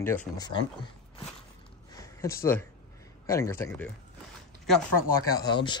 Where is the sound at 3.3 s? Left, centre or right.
Centre.